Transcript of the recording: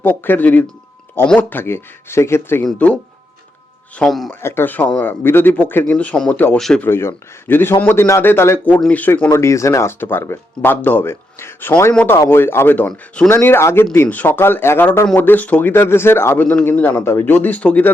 পক্ষের যদি অমত থাকে, সেক্ষেত্রে কিন্তু একটা বিরোধী পক্ষের কিন্তু সম্মতি অবশ্যই প্রয়োজন। যদি সম্মতি না দেয়, তাহলে কোর্ট নিশ্চয়ই কোনো ডিসিশনে আসতে পারবে, বাধ্য হবে। সময় মতো আবেদন, শুনানির আগের দিন সকাল 11টার মধ্যে স্থগিতাদেশের আবেদন কিন্তু জানাতে হবে। যদি স্থগিতাদেশ